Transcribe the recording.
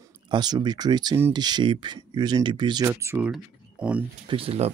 As we'll be creating the shape using the Bezier tool on PixelLab.